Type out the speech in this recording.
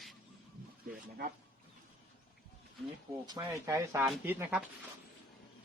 เด็ดนะครับ นี่ปลูกไม่ใช้สารพิษนะครับ